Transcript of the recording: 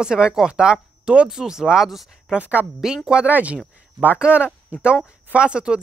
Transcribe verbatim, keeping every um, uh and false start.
Você vai cortar todos os lados para ficar bem quadradinho. Bacana? Então faça todos.